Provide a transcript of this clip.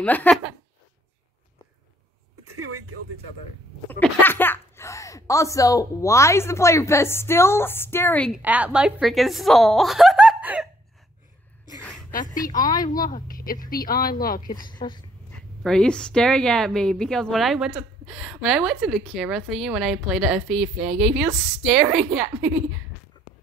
We killed each other. Also, why is the player best still staring at my freaking soul? That's the eye look. It's the eye look. It's just. Bro, he's staring at me because when I went to the camera thingy when I played the FP fan game, he was staring at me.